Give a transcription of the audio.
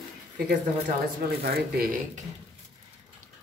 Because the hotel is really very big.